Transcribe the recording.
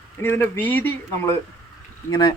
ഇനി ഇതിന്റെ വീതി നമ്മൾ ഇങ്ങനെ